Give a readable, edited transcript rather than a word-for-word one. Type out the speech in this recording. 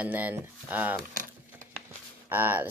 And then, the